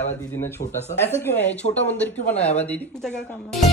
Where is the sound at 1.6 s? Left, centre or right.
Left.